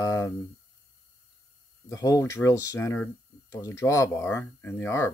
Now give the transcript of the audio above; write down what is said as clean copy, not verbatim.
The hole drill centered for the drawbar and the